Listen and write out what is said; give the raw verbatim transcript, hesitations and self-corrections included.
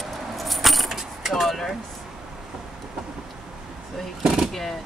Six dollars. So he can get.